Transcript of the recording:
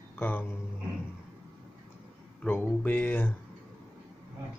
Còn rượu bia.